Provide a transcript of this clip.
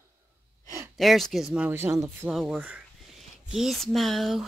There's Gizmo. He's on the floor. Gizmo.